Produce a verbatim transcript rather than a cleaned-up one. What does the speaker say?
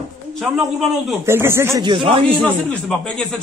Canına kurban olduğum. Belgesel çekiyoruz. Şu rakıyı Hangisini? nasıl bilirsin? Bak belgesel.